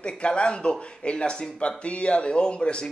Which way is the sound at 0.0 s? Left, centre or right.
Left.